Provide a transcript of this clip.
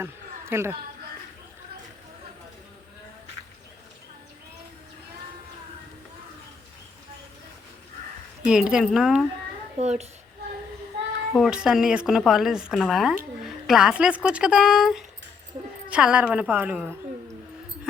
వెళ్ళరా. ఏంటి తింటున్నావు? ఓట్స్. ఓట్స్ అన్నీ వేసుకున్న పాలు వేసుకున్నావా? గ్లాసులు వేసుకోవచ్చు కదా, చల్లారవని పాలు.